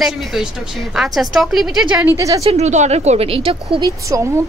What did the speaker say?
সীমিত, স্টক সীমিত। আচ্ছা, স্টক লিমিটেড, যারা নিতে যাচ্ছেন দ্রুত অর্ডার করবেন। এটা খুবই চমৎকার।